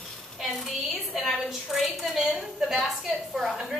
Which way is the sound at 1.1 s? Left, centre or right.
Centre.